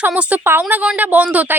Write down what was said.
সমস্ত পাওনা গন্ডা বন্ধ। তাই।